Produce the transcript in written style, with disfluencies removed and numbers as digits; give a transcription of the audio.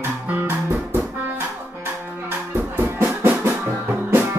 That's cool. Okay, just like.